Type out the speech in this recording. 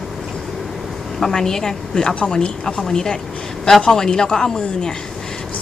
ประมาณนี้กัน หรือเอาพองกว่านี้ เอาพองกว่านี้ได้เอาพองกว่านี้เราก็เอามือเนี่ย